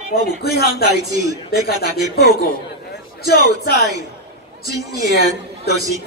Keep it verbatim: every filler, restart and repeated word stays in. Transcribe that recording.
我有几项代志欲共大家报告，就在今年，就是。